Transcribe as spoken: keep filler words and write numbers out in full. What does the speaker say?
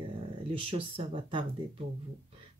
Les choses, ça va tarder pour vous.